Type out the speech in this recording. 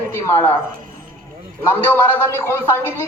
ती माळा. नामदेव महाराजांनी खून सांगितली.